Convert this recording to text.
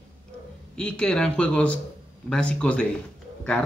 Y que eran juegos básicos de cartas.